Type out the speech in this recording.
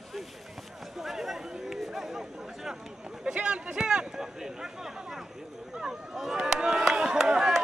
¡Te llegan, te llegan!